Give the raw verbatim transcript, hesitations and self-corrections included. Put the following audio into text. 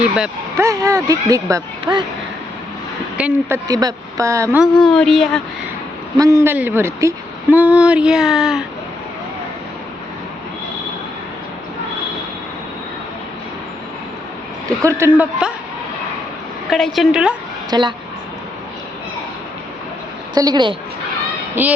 बाप्पा, दिख दिख बाप्पा, गणपती बाप्पा मोरया, मंगलमूर्ती मोरया. तू करतो ना बाप्पा, कडायचे ना तुला. चला चल इकडे ये.